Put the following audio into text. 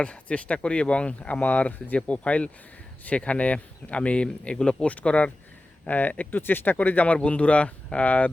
চেষ্টা করি এবং আমার যে প্রোফাইল সেখানে আমি এগুলো পোস্ট করার একটু চেষ্টা করি যে আমার বন্ধুরা।